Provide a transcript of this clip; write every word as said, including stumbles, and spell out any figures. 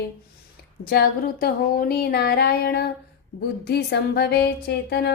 जागृत होऊनी नारायण बुद्धी संभवे चेतन.